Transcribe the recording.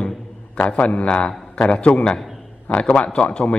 Cái phần là cài đặt chung này. Đấy, các bạn chọn cho mình.